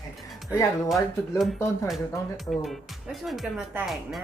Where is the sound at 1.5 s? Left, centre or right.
Centre.